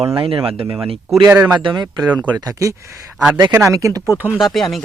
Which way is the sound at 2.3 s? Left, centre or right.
Right.